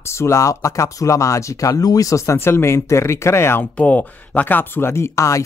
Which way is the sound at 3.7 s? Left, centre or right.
Centre.